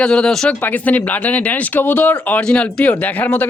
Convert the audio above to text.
জোড়া দর্শক, পাকিস্তানি ব্লাড লাইনের ড্যানিশ কবুতর, অরিজিনাল পিওর, দেখার মতো।